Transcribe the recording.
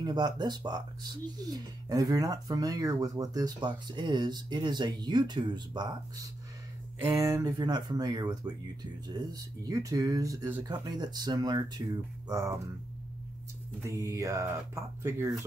About this box. And if you're not familiar with what this box is, it is a Youtooz box. And if you're not familiar with what Youtooz is, Youtooz is a company that's similar to the pop figures.